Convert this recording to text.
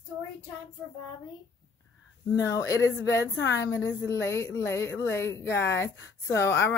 Story time for Bobby? No, it is bedtime. It is late, late, late, guys. So, all right.